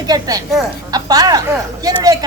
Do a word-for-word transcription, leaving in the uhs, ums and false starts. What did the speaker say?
கேட்டேன். அப்பா, என்னுடைய.